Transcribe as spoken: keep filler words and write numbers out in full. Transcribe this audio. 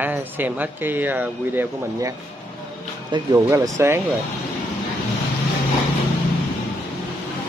Xem hết cái video của mình nha. Nó dù rất là sáng rồi.